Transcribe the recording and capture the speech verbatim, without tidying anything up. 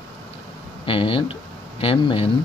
and M N.